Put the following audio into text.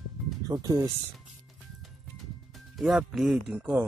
Showcase. Iyableed inkomo.